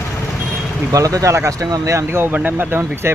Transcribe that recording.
ఈ బళ్ళతో చాలా కష్టంగా ఉంది, అందుకే ఓ బండి అమ్మేద్దామని ఫిక్స్.